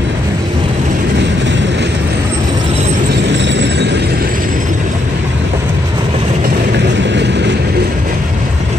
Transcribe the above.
(no speech)